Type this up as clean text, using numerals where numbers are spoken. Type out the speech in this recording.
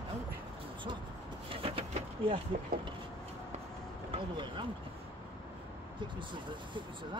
Out on the top. Yeah. All the way around. Thickness of that.